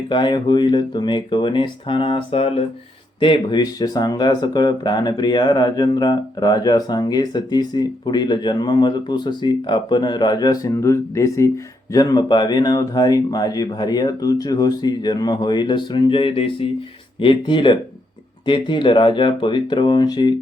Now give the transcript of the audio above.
काय होईल? तुम्ही कवने स्थाना असाल ते भविष्य सांगा सकळ. प्राणप्रिया राजेंद्रा. राजा सांगे सतीसी, पुढील जन्म मज पुससी. आपण राजा सिंधू देसी, जन्म पावे अवधारी. माझी भार्या तूच होसी, जन्म होईल सृंजय देसी. तेथील राजा पवित्र वंशी.